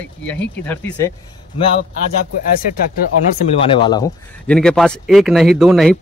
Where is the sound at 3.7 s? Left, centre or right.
Centre.